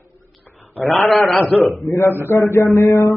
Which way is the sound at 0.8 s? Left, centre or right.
Centre.